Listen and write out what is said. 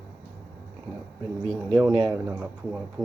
เป็นวิ่งเร็วแน่พี่น้องครับผู้